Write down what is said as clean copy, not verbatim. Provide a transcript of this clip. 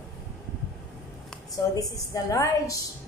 So this is the large.